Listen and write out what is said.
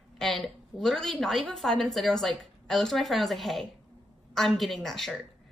And literally not even 5 minutes later, I was like, I looked at my friend, I was like, hey, I'm getting that shirt.